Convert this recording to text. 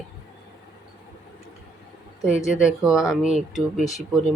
তো এই যে দেখো, আমি একটু বেশি পরিমাণ।